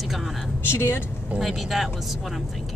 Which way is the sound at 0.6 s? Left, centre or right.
Left.